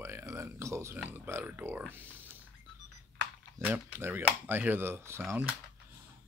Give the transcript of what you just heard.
And then close it in the battery door. Yep, there we go. I hear the sound.